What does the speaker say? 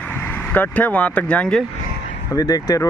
Cut है वहाँ तक जाएंगे। अभी देखते हैं रोड।